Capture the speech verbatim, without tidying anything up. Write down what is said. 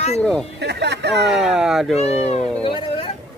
Bro. Aduh.